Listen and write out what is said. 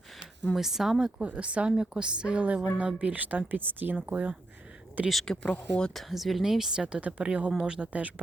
Ми самі косили, воно більш там під стінкою. Трішки проход звільнився, то тепер його можна теж брати.